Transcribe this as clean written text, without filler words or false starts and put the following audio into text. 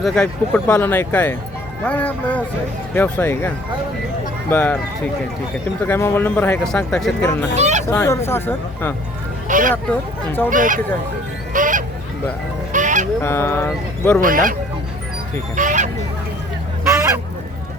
तुमचं काय कुक्कुटपालन आहे काय? नाही, आपला व्यवसाय. व्यवसाय आहे का? बरं, ठीक आहे, ठीक आहे. तुमचा काय मोबाईल नंबर आहे का? सांगता शेतकऱ्यांना? सांग. 70 66 73 14 41. बरं, बरोबर ना, ठीक आहे.